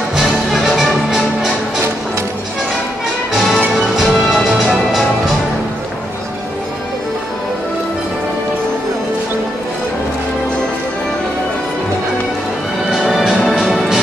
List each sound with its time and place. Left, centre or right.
0.1 s music: centre
3.7 s music: centre
12.9 s music: centre